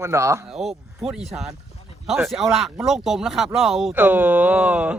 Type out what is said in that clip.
มันเหรอ โอ้พูดอีสานเขาสิเอาหลากมันโลกตมนะครับล่อ โอ้